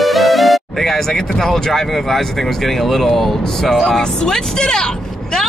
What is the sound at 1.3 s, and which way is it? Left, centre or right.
Speech, centre.